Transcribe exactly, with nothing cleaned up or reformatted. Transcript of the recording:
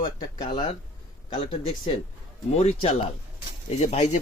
একটা কালার, কালারটা দেখছেন মরিচা লাল। এই যে ভাই যে।